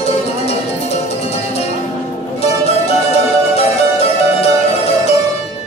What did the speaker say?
(no speech)